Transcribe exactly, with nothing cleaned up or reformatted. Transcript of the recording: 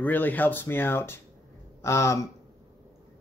It really helps me out. Um,